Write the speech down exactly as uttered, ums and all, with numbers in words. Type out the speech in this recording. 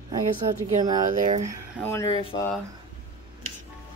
I guess I'll have to get them out of there. I wonder if, uh,